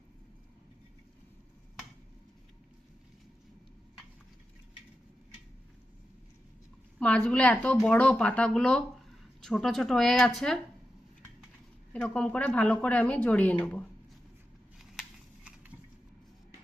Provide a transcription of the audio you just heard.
মাছগুলো এত বড়, পাতাগুলো ছোট ছোট হয়ে গেছে। এরকম করে ভালো করে আমি জড়িয়ে নেব।